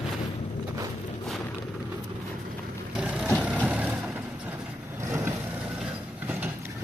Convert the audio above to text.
(no speech)